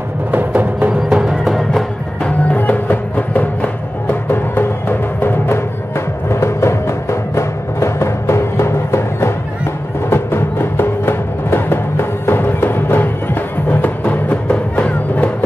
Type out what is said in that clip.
(no speech)